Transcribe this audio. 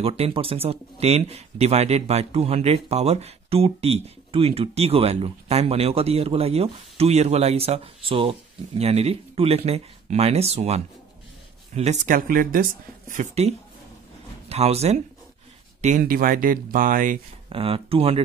10% छ, 10 divided by 200 power 2t, 2 into T को value. Time भनेको कति इयरको लागि हो? 2 इयरको लागि छ। सो यहाँनिर 2 लेख्ने, minus 1। Let's calculate this. 50,000 10 divided by 200।